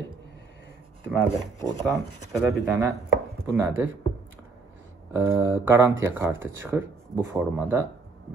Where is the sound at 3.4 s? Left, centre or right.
Centre.